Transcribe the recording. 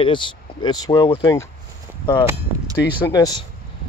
It's well within decentness.